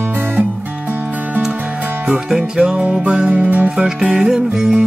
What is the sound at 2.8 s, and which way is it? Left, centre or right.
Music, right.